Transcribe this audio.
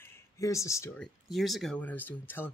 Here's the story. Years ago when I was doing television,